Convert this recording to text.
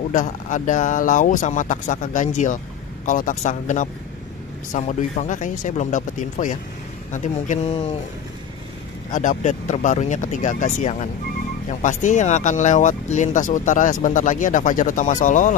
Udah ada Lau sama Taksaka Ganjil. Kalau Taksaka Genap sama Dwi Pangga kayaknya saya belum dapat info ya. Nanti mungkin ada update terbarunya ketika agak siangan. Yang pasti yang akan lewat lintas utara sebentar lagi ada Fajar Utama Solo.